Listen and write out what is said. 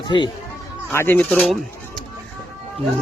છે. આજે મિત્રો.